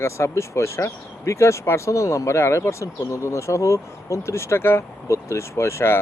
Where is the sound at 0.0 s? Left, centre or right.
Left.